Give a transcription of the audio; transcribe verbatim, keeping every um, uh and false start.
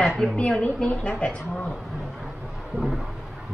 เปรี้ยวๆนิดๆแล้วแต่ชอบ